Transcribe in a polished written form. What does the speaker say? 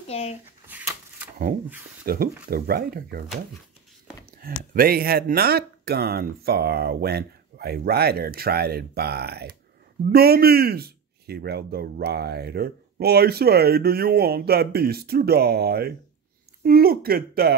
Oh, the who? The rider, you're right. They had not gone far when a rider trotted by. Dummies, he yelled the rider. I say, do you want that beast to die? Look at that.